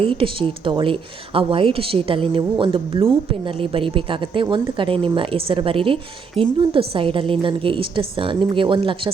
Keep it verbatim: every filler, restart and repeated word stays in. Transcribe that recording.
White sheet ತೊಗೊಳ್ಳಿ. ಆ white ಶೀಟಲ್ಲಿ ನೀವು ಒಂದು ಬ್ಲೂ ಪೆನ್ನಲ್ಲಿ ಬರಿಬೇಕಾಗತ್ತೆ. ಒಂದು ಕಡೆ ನಿಮ್ಮ ಹೆಸರು ಬರೀರಿ, ಇನ್ನೊಂದು ಸೈಡಲ್ಲಿ ನನಗೆ ಇಷ್ಟು ಸ ನಿಮಗೆ ಒಂದು ಲಕ್ಷ.